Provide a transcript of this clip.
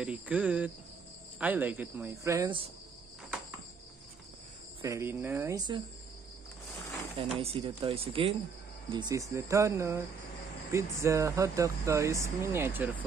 Very good. I like it, my friends. Very nice. And I see the toys again. This is the donut, pizza, hot dog toys, miniature.